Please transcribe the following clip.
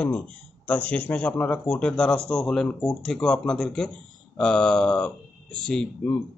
তা শেষমেশ আপনারা কোর্টের দ্বারস্থ হলেন, কোর্ট থেকেও আপনাদেরকে সেই।